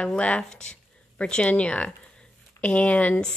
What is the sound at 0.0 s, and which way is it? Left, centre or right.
Speech, centre.